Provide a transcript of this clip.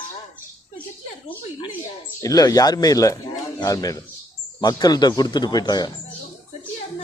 செட்டியார் ரொம்ப இல்லையா? இல்லை, யாருமே இல்லை, யாருமே இல்லை. மக்கள்கிட்ட கொடுத்துட்டு போயிட்டாங்க. செட்டியார்னா.